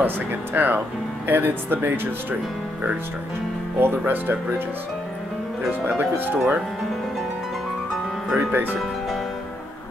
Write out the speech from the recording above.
Crossing in town, and it's the major street. Very strange. All the rest have bridges. There's my liquor store. Very basic.